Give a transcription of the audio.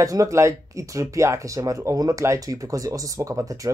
I do not like i-drip yakhe, shem. I will not lie to you because he also spoke about the drip.